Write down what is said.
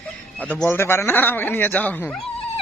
অত বলতে পারে না, আমাকে নিয়ে যাও।